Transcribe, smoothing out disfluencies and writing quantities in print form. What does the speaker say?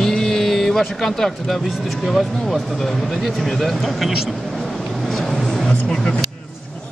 И ваши контакты, да, визиточку я возьму у вас тогда, вы дадите мне, да? Да, конечно. А сколько?